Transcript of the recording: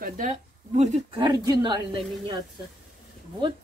Когда будет кардинально меняться. Вот.